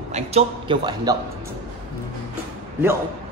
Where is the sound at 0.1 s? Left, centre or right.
Centre.